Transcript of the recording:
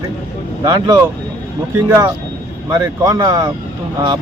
దాంట్లో ముఖ్యంగా మరి కోన.